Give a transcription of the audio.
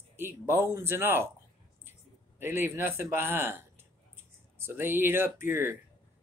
Eat bones and all. They leave nothing behind. So they eat up your